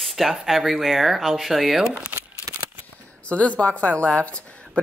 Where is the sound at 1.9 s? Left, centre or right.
Centre.